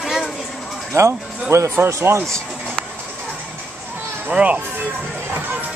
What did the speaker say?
No? We're the first ones. We're off.